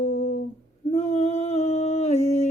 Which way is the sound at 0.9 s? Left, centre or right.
Left.